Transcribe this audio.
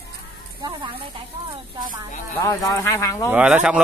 Cho hai thằng đây tại có cho bà. Rồi hai thằng luôn. Rồi đó xong luôn.